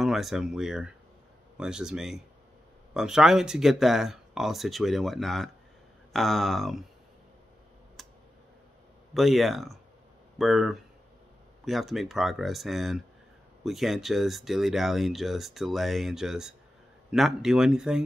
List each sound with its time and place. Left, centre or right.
0.0 s speech: centre
8.0 s tick: centre
9.1 s speech: centre